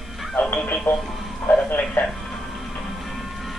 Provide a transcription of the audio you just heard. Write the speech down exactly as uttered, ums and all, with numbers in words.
Monkey people? That doesn't make sense.